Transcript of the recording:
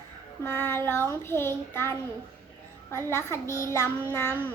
มาร้องเพลงกัน วรรณคดีลำนำ